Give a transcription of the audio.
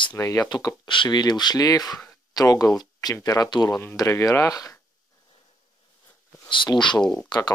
Я только шевелил шлейф, трогал температуру на драйверах, слушал, как